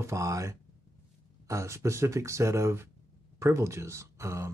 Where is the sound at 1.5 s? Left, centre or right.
Right.